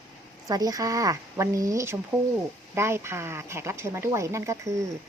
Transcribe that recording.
สวัสดีค่ะ วันนี้ชมพู่ได้พาแขกรับเชิญมาด้วย นั่นก็คือ